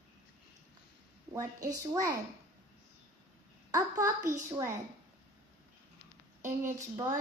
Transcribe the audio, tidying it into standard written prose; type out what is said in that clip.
What is red? A puppy's red. In its ball.